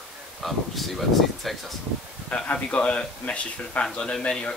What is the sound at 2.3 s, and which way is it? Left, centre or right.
A man's voice, left.